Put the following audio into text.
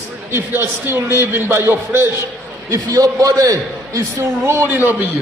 If you are still living by your flesh, if your body is still ruling over you.